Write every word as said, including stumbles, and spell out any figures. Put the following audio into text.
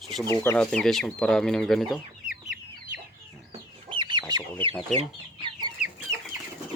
Susubukan natin guys magparami ng ganito. Pasok ulit natin.